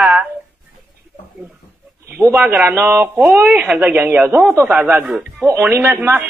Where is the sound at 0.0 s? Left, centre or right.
Centre.